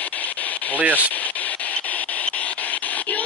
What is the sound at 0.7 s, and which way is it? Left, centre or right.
Speech, right.